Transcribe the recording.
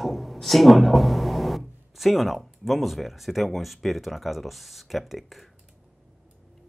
Sim ou não? Sim ou não? Vamos ver se tem algum espírito na casa do Skeptic.